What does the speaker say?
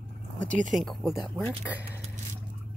What do you think? Will that work?